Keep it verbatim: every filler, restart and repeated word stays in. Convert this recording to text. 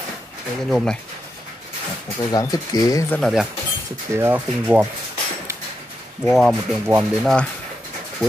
Cái, cái nhôm này, một cái dáng thiết kế rất là đẹp, thiết kế khung vòm, bo một đường vòm đến uh, cuối.